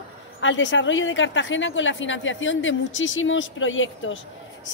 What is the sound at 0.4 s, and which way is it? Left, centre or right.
A woman's voice, left.